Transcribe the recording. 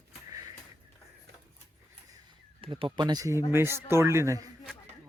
तर पप्पाने अशी मेस तोडली नाही.